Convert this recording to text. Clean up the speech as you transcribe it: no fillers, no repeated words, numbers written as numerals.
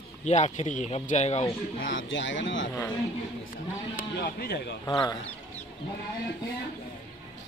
ये आखिरी है, अब जाएगा वो। हाँ, अब जो आएगा ना वो। हाँ। ये आखिरी जाएगा। हाँ।